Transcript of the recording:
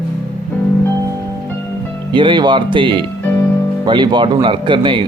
இறை வார்த்தை வழிபாடும் நற்கருணை.